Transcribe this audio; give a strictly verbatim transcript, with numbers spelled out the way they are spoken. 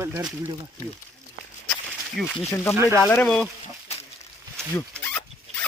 धर video. Mission complete झालं रे भाऊ. यू.